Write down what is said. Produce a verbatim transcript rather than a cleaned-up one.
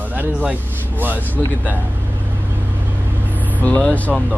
That is like flush. Look at that. Flush on the